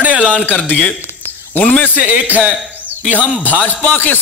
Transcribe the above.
ऐलान कर दिए। उनमें से एक है कि हम भाजपा के।